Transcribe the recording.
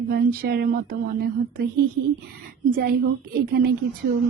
অ্যাডভেঞ্চারের মতো মনে হতো, হি হি। যাই হোক, এখানে কিছু।